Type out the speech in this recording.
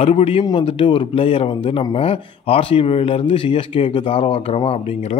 மறுபடியும் வந்துட்டு ஒரு பிளேயரை வந்து நம்ம ஆர்சிபியிலேருந்து சிஎஸ்கேக்கு தாரவாக்குறோமா அப்படிங்கிறத.